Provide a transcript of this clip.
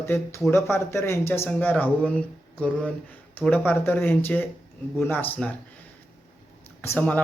ते थोडंफार तर ह्यांच्या संग राहून करून थोडंफार तर ह्यांचे गुण असणार असं मला.